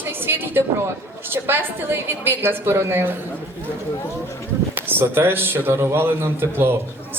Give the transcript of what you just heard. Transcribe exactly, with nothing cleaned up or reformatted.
Світ й добро, що пестили й від бід нас боронили. За те, що дарували нам тепло.